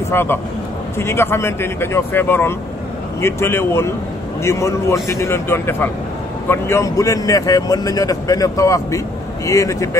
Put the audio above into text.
Ifaada ci ñi nga xamante ni dañoo feebaroon, ñi tële woon, ñi mënul woon te ñu leen doon defal. Kon ñoom bu leen neexee mën nañoo def benn tawaaf bi yéena ci.